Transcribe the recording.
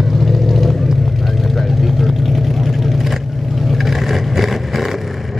I think I try it deeper.